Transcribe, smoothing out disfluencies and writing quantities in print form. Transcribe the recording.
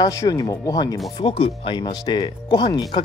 ャーシューにもご飯にもすごく合いまして、ご飯にか